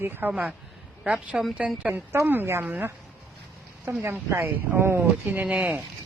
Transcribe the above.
ที่เข้ามา รับชมจนต้มยำนะ ต้มยำไก่ โอ้ที่แน่ๆ